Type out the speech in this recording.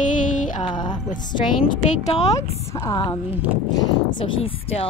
With strange big dogs. So he's still